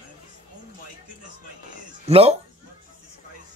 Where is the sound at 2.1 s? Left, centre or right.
Centre.